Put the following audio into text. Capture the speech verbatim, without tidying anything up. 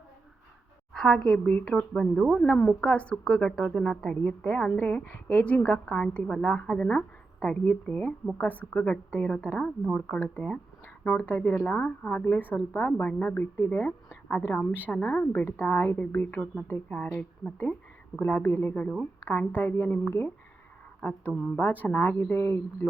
ಹಾಗೆ ಬೀಟ್ರೋಟ್ ಬಂದು ನಮ್ಮ ಮುಖ ಸುಕ್ಕುಗಟ್ಟೋದನ್ನು ತಡೆಯುತ್ತೆ. ಅಂದರೆ ಏಜಿಂಗಾಗಿ ಕಾಣ್ತೀವಲ್ಲ, ಅದನ್ನು ತಡೆಯುತ್ತೆ. ಮುಖ ಸುಕ್ಕುಗಟ್ಟದೆ ಇರೋ ಥರ ನೋಡ್ಕೊಳ್ಳುತ್ತೆ. ನೋಡ್ತಾ ಇದ್ದೀರಲ್ಲ, ಆಗಲೇ ಸ್ವಲ್ಪ ಬಣ್ಣ ಬಿಟ್ಟಿದೆ, ಅದರ ಅಂಶನ ಬಿಡ್ತಾ ಇದೆ ಬೀಟ್ರೋಟ್ ಮತ್ತು ಕ್ಯಾರೆಟ್ ಮತ್ತು ಗುಲಾಬಿ ಎಲೆಗಳು. ಕಾಣ್ತಾ ಇದೆಯಾ ನಿಮಗೆ? ಅದು ತುಂಬ ಚೆನ್ನಾಗಿದೆ.